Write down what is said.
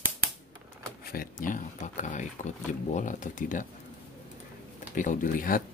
FET-nya apakah ikut jebol atau tidak. Tapi kalau dilihat